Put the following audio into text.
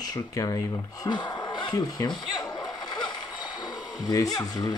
Sure, can I even kill him? This is really